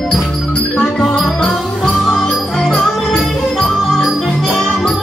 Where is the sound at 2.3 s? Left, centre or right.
Centre.